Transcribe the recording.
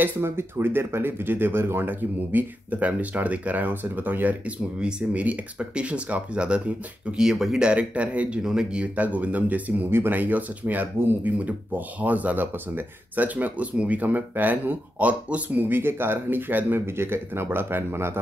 तो मैं अभी थोड़ी देर पहले विजय देवरकोंडा की movie the family star देखकर आया हूँ। सच बताऊँ यार, इस मूवी से मेरी एक्सपेक्टेशंस काफ़ी ज़्यादा थी, क्योंकि ये वही डायरेक्टर है जिन्होंने गीता गोविंदम जैसी मूवी बनाई है और सच में यार वो मूवी मुझे बहुत ज़्यादा पसंद है। सच में उस मूवी का मैं फ़ैन हूँ और उस मूवी के कारण ही शायद मैं विजय का इतना बड़ा फ़ैन बना था।